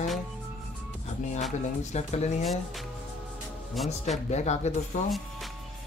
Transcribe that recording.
है। आपने यहाँ पे लैंग्वेज सेलेक्ट कर लेनी है। One step back आके दोस्तों।